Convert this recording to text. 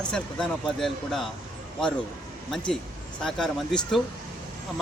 పాఠశాల ప్రధానోపాధ్యాయులు కూడా వారు మంచి సహకారం అందిస్తూ.